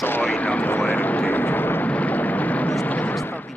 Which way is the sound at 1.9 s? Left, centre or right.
Left.